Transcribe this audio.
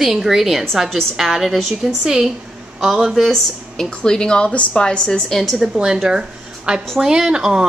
The ingredients I've just added, as you can see, all of this, including all the spices, into the blender. I plan on